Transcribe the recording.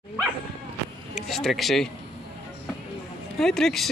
Si Trixie. Hi, Trixie.